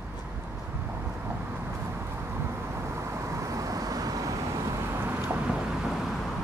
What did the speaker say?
(no speech)